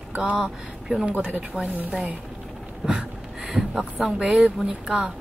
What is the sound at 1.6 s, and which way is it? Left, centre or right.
Speech, right.